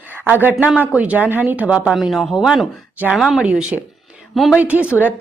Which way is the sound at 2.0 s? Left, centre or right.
Centre.